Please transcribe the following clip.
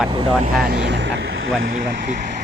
วัดอุดรธานีนะครับ วันนี้วันที่